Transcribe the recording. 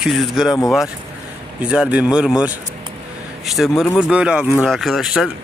200 gramı var. Güzel bir mırmır. İşte mırmır böyle alınır arkadaşlar.